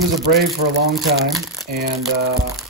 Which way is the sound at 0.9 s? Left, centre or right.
Centre.